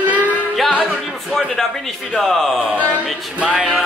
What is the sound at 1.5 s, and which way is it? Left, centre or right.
Speech, centre.